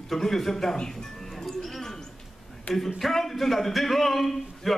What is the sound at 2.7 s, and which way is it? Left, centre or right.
A man's voice, centre.